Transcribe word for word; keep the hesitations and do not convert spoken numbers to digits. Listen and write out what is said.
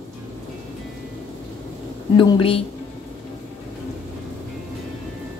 ડુંગળી.